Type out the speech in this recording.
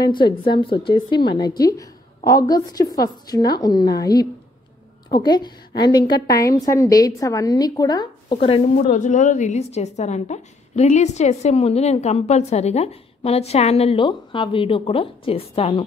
Exams వచ్చేసి మనకి August 1న ఉన్నాయి. ఓకే, అండ్ ఇంకా times and dates అవన్నీ కూడా ఒక 2-3 రోజులలో రిలీజ్ చేస్తారంట. రిలీజ్ చేసే ముందు నేను కంపల్సరీగా మన ఛానల్లో ఆ వీడియో కూడా చేస్తాను.